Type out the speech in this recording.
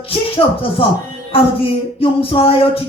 주시옵소서. 아버지 용서하여.